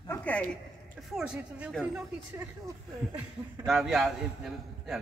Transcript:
Oké, voorzitter, wilt u nog iets zeggen? Of? Nou ja.